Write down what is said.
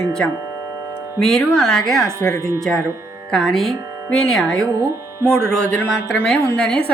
మీరు అలాగే ఆశీర్వదించారు. కానీ వీని ఆయువు 3 రోజులు మాత్రమే ఉందని.